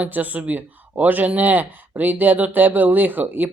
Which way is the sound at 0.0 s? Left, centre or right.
Right.